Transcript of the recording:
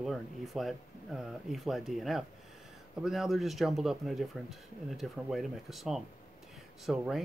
Learn, E flat, E flat, D, and F. But now they're just jumbled up in a different way to make a song. So.